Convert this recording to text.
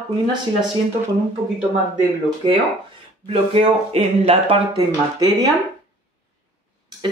Masculina sí la siento con un poquito más de bloqueo, bloqueo en la parte materia.